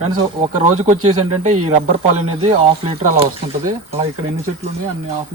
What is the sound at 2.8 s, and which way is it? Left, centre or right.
Speech, centre.